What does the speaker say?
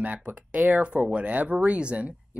MacBook Air, for whatever reason,